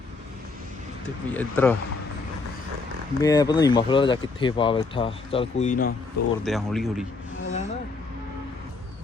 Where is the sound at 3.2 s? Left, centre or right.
Centre.